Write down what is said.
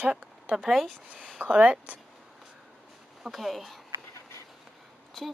Check the place, correct. Okay. Change.